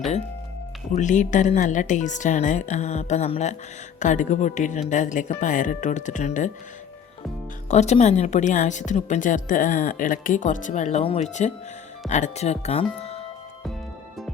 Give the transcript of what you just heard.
ഉള്ളി ഇട്ടാൽ നല്ല ടേസ്റ്റാണ്. അപ്പോൾ നമ്മൾ കടുക് പൊട്ടിയിട്ടുണ്ട്, അതിലേക്ക് പയറിട്ട് കൊടുത്തിട്ടുണ്ട്. കുറച്ച് മഞ്ഞൾപ്പൊടി ആവശ്യത്തിന് ഉപ്പും ചേർത്ത് ഇളക്കി കുറച്ച് വെള്ളവും ഒഴിച്ച് അടച്ചു വെക്കാം.